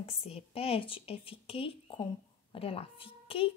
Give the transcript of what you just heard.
Que se repete é fiquei com. Olha lá, fiquei.